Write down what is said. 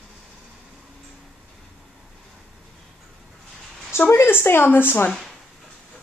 So we're going to stay on this one.